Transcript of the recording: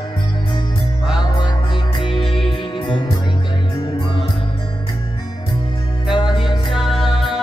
Bawat ngiti mo may gayuma. Dahil sa